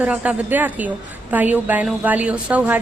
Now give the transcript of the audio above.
ધરાવતા વિદ્યાર્થીઓ, ભાઈઓ, બહેનો, વાલીઓ સૌ.